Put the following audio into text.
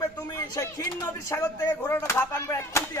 তুমি সেই ক্ষীণ নদীর সাগর থেকে ঘোড়াটা ঝাঁপান করে এক খুঁটি।